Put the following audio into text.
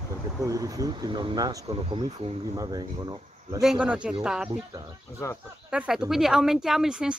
Perché poi i rifiuti non nascono come i funghi, ma vengono lasciati Vengono gettati. O buttati. Esatto. Perfetto, quindi aumentiamo il senso